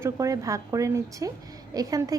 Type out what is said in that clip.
করে ভাগ করে নিচ্ছি। এখান থেকে।